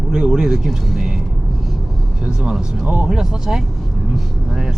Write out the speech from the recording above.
올해 느낌 좋네. 변수만 없으면. 흘렸어 차에? 안 흘렸어.